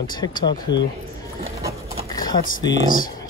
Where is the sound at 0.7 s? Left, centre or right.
Left.